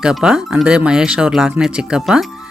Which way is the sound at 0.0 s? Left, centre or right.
Centre.